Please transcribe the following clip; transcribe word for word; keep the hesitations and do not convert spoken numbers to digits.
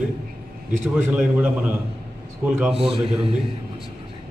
Distribution line కూడా మన school compound దగ్గర ఉంది.